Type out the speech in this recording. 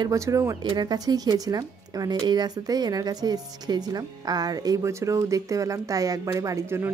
এর বছরও এনার কাছেই খেয়েছিলাম, মানে এই রাস্তাতেই এনার কাছেই খেয়েছিলাম। আর এই বছরেও দেখতে পেলাম, তাই একবারে বাড়ির জন্য।